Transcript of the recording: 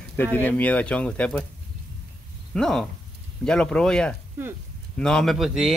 ¿Le tiene miedo a Chon usted, pues? No, ya lo probó ya. No, me pues sí.